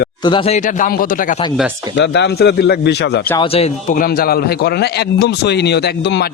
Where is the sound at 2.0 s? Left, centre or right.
Left.